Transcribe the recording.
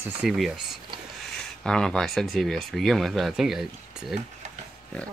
It's a CVS. I don't know if I said CVS to begin with, but I think I did. Yeah.